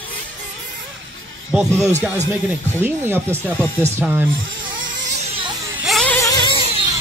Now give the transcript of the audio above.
Both of those guys making it cleanly up the step up this time.